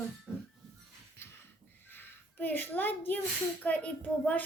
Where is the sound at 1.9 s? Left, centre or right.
Left.